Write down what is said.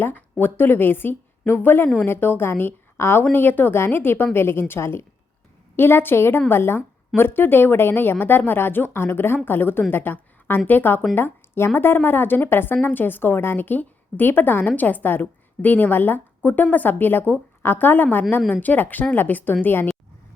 ఒత్తులు వేసి నువ్వుల నూనెతో కానీ ఆవు నెయ్యితో కానీ దీపం వెలిగించాలి. ఇలా చేయడం వల్ల మృత్యుదేవుడైన యమధర్మరాజు అనుగ్రహం కలుగుతుందట. అంతేకాకుండా యమధర్మరాజుని ప్రసన్నం చేసుకోవడానికి దీపదానం చేస్తారు. దీనివల్ల కుటుంబ సభ్యులకు అకాల మరణం నుంచి రక్షణ లభిస్తుంది అని.